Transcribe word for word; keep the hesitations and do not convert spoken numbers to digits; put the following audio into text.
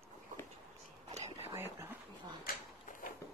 I don't know, I hope not.